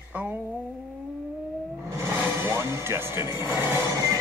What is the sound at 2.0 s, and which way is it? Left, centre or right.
Blender, right.